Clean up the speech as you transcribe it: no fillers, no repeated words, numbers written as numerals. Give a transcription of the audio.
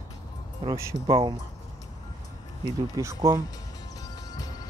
Роща Баума. Иду пешком.